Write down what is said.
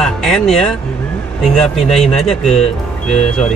N ya, tinggal pindahin aja ke sorry.